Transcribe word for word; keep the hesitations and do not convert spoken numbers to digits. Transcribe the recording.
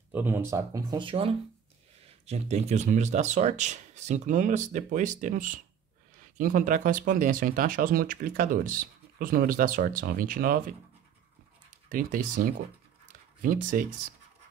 Todo mundo sabe como funciona. A gente tem aqui os números da sorte, cinco números, depois temos que encontrar a correspondência, ou então achar os multiplicadores. Os números da sorte são vinte e nove, trinta e cinco, vinte e seis,